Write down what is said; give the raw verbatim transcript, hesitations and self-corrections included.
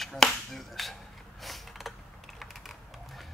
Strength to do this.